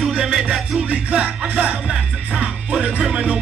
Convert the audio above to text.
That made that toolie clap. I got the last time for the criminal.